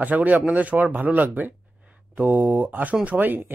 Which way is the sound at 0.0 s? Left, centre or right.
Right.